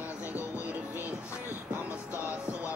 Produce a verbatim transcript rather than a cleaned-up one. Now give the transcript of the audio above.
And go with events. I'm a star, so I.